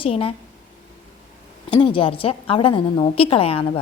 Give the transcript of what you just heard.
ചെയ്യണേ എന്ന് വിചാരിച്ച് അവിടെ നിന്ന് നോക്കിക്കളയാമെന്ന്.